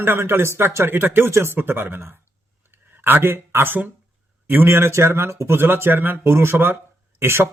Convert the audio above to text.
Fundamental structure, এটা কেউ change করতে পারবে না। আগে আসুন, ইউনিয়নের চেয়ারম্যান, উপজেলা চেয়ারম্যান, পৌরসভার এসব।